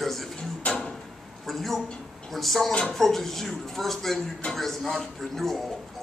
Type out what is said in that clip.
Because when someone approaches you, the first thing you do as an entrepreneur or